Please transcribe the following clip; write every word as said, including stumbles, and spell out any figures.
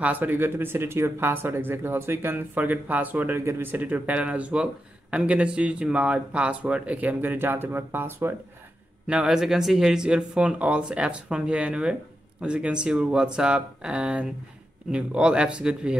Password, you got to be set it to your password exactly. Also you can forget password or you get to be set it to your pattern as well. I'm gonna change my password. Okay, I'm gonna download my password. Now as you can see, here is your phone, all apps from here anywhere. As you can see, your WhatsApp and all apps good be here.